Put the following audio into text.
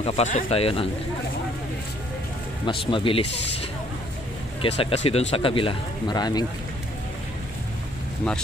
Makapasok tayo ng mas mabilis. Kesa kasi doon sa kabila, maraming.